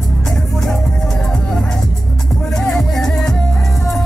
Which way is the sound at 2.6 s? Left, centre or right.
Centre.